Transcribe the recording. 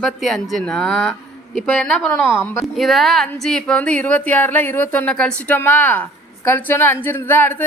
55ன்னா இப்போ என்ன பண்ணணும்? 50 இதை 5. இப்போ வந்து 26இல் 21 கழிச்சிட்டோமா? கழிச்சோன்னா 5 இருந்ததா? அடுத்து.